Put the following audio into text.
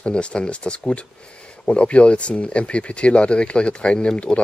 Drin ist, dann ist das gut. Und ob ihr jetzt einen MPPT-Laderegler hier reinnimmt oder